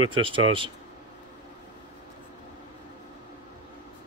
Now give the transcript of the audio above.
What this does.